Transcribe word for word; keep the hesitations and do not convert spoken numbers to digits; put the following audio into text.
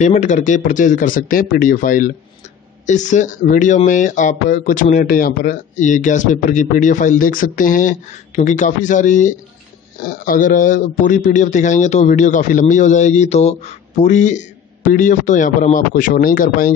Payment करके purchase कर सकते हैं P D F file. इस वीडियो में आप कुछ मिनट यहाँ पर ये गैस पेपर की P D F file देख सकते हैं, क्योंकि काफ़ी सारी अगर पूरी P D F दिखाएंगे तो वीडियो काफ़ी लंबी हो जाएगी, तो पूरी P D F तो यहाँ पर हम आपको शो नहीं कर पाएंगे।